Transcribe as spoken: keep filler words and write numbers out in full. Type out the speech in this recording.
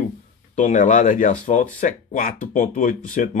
toneladas de asfalto, isso é quatro vírgula oito por cento.